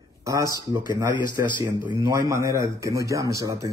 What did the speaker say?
Haz lo que nadie esté haciendo y no hay manera de que no llames la atención.